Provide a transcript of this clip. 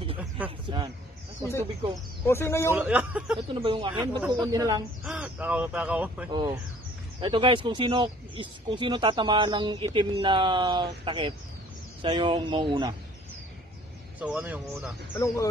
Yan. Asan yung tubig ko? Kung sino yung... Ito na ba yung akin? Ba't kukunin na lang? Takaw, takaw. Oo. Ito guys, kung sino tatamaan ng itim na takip, siya yung mauna. So ano yung una? Anong